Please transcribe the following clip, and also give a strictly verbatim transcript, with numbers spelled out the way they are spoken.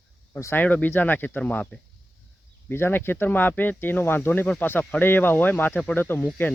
પણ સાંયડો બીજાના ખેતરમાં આપે, બીજાના ખેતરમાં આપે તેનો વાંધો નહીં, પણ પાછા ફળે એવા હોય, માથે પડે તો મૂકે.